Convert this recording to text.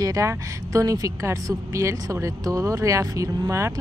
Quiera tonificar su piel, sobre todo reafirmar.